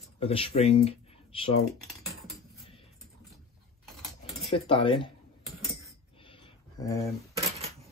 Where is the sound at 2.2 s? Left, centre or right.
Centre.